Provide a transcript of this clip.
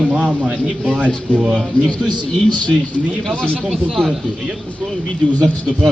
Мама, ні батько, ні хтось інший не є працівником прокуратури. Я прокурор відділу захисту прав.